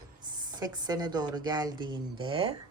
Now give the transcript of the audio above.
80'e doğru geldiğinde.